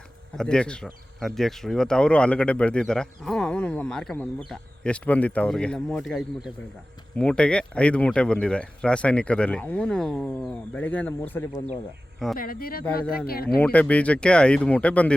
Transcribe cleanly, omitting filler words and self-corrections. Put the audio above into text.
ಅಧ್ಯಕ್ಷರು ಇವತ್ತು ಅವರು ಆಲೂಗಡ್ಡೆ ಬೆಳೆದಿದ್ದಾರಾ? ಹ್ಞೂ, ಅವನು ಮಾರ್ಕೊಂಬಂದ್ಬಿಟ್ಟ. ಎಷ್ಟು ಬಂದಿತ್ತು ಅವ್ರಿಗೆ? ಇಲ್ಲ, ಮೂಟೆಗೆ 5 ಮೂಟೆ ಬೆಳೆದ. ಮೂಟೆಗೆ 5 ಮೂಟೆ ಬಂದಿದೆ ರಾಸಾಯನಿಕದಲ್ಲಿ. ಅವನು ಬೆಳಗ್ಗೆಯಿಂದ 3 ಸಲ ಬಂದು ಹೋದ. ಬೆಳೆದಿರೋದ್. ಬೆಳ್ದಾನೆ. ಮೂಟೆ ಬೀಜಕ್ಕೆ 5 ಮೂಟೆ ಬಂದಿದೆ.